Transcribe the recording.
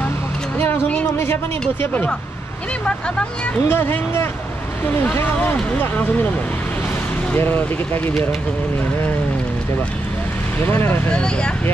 Ini langsung minum nih, siapa nih? Buat siapa nih? Ini buat abangnya. Enggak, saya enggak. Ini saya enggak mau. Enggak, langsung minum. Biar dikit lagi, biar langsung ini. Nah, coba. Gimana rasanya? Dulu ya.